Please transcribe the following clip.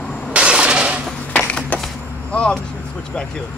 Oh, I'm just going to switch back here.